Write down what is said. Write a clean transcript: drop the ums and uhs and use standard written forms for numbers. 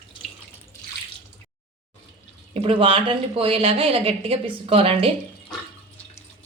ఇప్పుడు వాటర్ని పోయేలాగా ఇలా గట్టిగా పిసుక్కోవాలండి.